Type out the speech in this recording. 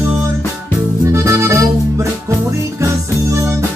Hombre comunicación.